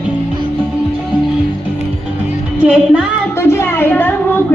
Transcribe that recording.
चेतना, तुझे आइडल हूँ।